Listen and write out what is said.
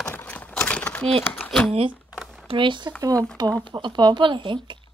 It is bracelet to a bobble egg.